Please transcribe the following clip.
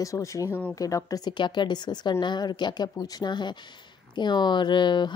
सोच रही हूँ कि डॉक्टर से क्या क्या डिस्कस करना है और क्या क्या पूछना है और।